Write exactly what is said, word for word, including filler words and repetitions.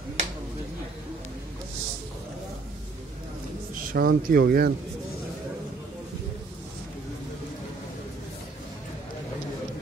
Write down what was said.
शांति हो गया।